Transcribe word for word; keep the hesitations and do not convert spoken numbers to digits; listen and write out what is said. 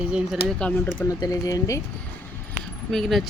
Designs అనేది comment రూపంలో తెలియజేయండి. మీకు నచ్చి.